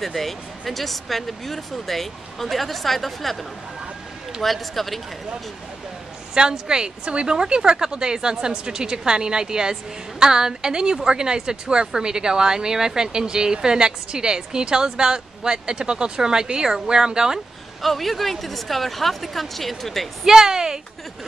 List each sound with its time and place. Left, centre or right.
0.0 s speech: centre
4.4 s speech: centre
6.3 s speech: centre
17.8 s speech: centre
20.2 s speech: centre